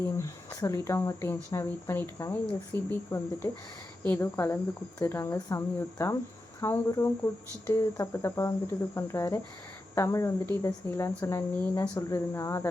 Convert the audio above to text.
சொல்லிவிட்டு அவங்க டென்ஷனாக வெயிட் பண்ணிகிட்டு இருக்காங்க. இங்கே சிபிக்கு வந்துட்டு ஏதோ கலந்து கொடுத்துட்றாங்க சம்யுக்தா. அவங்களும் குடிச்சிட்டு தப்பு தப்பாக வந்துட்டு இது பண்ணுறாரு. தமிழ் வந்துட்டு இதை செய்யலான்னு சொன்னால் நீ என்ன சொல்கிறதுனா.